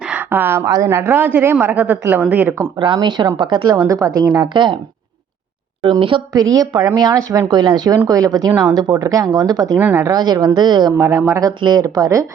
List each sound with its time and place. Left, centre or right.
0.0 s a sound: centre
0.3 s a woman's voice: right
2.7 s a woman's voice: right
6.0 s speech: right
6.3 s speech: right
7.4 s speech: right
8.0 s speech: right
9.7 s a woman's voice: right
10.1 s a woman's voice: right
10.9 s speech: right